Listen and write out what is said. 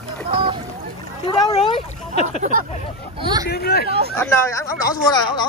Đi đâu rồi? Anh ơi, áo đỏ thua rồi, áo đỏ.